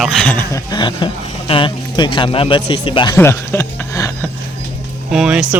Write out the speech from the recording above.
ค่ะ เพิ่งข้ามมาเบิด 40 บาทแล้ว โอ้ย